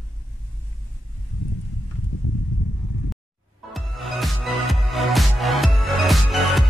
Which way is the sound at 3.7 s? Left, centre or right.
Centre.